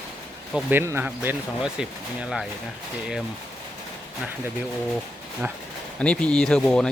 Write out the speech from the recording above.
พวกเบนซ์นะครับเบนซ์210มีอะไรนะ JM นะ WO นะอันนี้ PE Turbo นะ